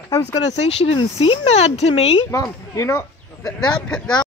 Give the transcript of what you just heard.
I was going to say she didn't seem mad to me. Mom, you know, that.